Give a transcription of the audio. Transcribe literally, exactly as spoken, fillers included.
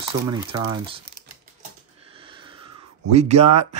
So many times. We got